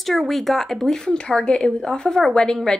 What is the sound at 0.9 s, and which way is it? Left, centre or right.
Speech, centre.